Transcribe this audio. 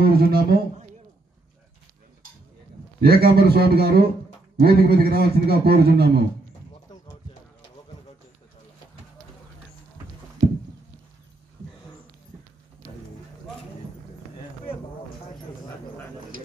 కోరుచున్నాము. ఏకాంబర స్వామి గారు వేదిక మీదకి రావాల్సిందిగా కోరుచున్నాము.